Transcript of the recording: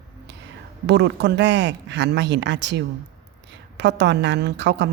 บุรุษคนแรกหันมาเห็นอาชิว เพราะตอนนั้นเขากำ